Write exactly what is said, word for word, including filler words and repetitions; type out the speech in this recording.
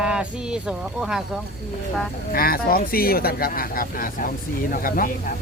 ห้าสี่สองโอ้ห้าสองสี่ปะ ห้าสองสี่ว่าท่านครับอ่าครับห้าสองสี่เนาะครับเนาะ